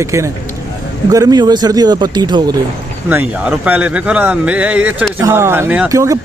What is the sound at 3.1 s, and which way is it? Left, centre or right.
A man's voice, centre.